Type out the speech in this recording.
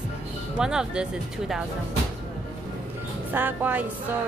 One of this is 2,000 won. 사과 있어요.